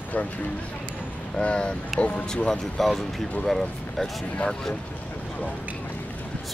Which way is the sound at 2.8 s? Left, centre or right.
Centre.